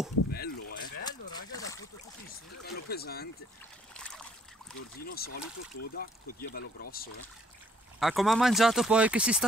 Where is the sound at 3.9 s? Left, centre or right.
Centre.